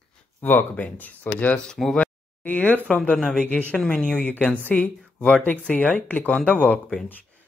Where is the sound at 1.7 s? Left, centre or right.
Centre.